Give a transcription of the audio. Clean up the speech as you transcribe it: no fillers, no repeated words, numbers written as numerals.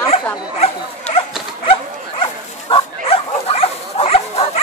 Aanstaan.